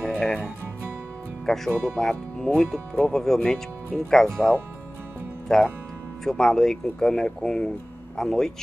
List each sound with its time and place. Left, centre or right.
0.0 s music: centre
1.4 s speech: centre
5.5 s speech: centre